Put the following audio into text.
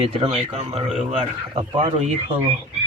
Вітряною камерою вверх, а пару їхало.